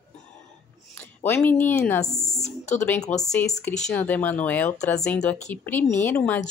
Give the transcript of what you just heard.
Oi meninas, tudo bem com vocês? Cristina do Emanuel, trazendo aqui primeiro uma